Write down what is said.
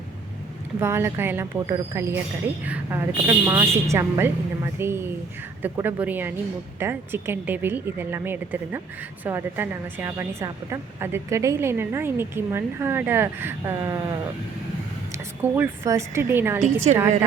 வாழைக்காயெல்லாம் போட்டு ஒரு களியக்கறி, அதுக்கப்புறம் மாசி சம்பல், இந்த மாதிரி அது கூட பிரியாணி, முட்டை, சிக்கன் டெவில் இது எல்லாமே எடுத்திருந்தோம். ஸோ அதை தான் நாங்கள் ஷேர் பண்ணி சாப்பிட்டோம். அதுக்கிடையில் என்னென்னா இன்றைக்கி மன்ஹாட school first day நாளைக்கு ஸ்டார்ட்.